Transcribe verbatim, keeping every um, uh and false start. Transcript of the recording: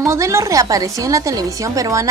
Modelo reapareció en la televisión peruana.